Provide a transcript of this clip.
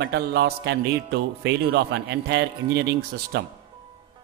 Metal loss can lead to failure of an entire engineering system.